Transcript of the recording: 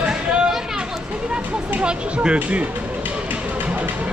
مهدی.